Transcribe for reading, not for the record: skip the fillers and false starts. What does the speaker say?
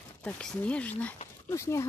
Так снежно. Ну, снега.